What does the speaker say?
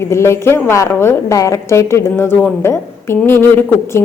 ഇതിലേക്ക് വറവ് ഡയറക്റ്റായിട്ട് ഇടുന്നത് കൊണ്ട് പിന്നെ ഇനി ഒരു കുക്കിംഗ്.